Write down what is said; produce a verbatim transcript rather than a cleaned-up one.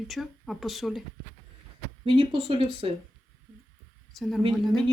Нічого? А по солі? Мені по солі все. Все нормально, да? Мені, мені.